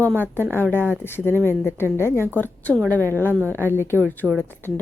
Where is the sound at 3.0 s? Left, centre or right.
Right.